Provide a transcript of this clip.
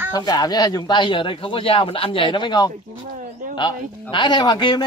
Thông cảm nhé, dùng tay giờ đây không có dao mình ăn vậy nó mới ngon. Đó. Hái thêm hoàng kim đi.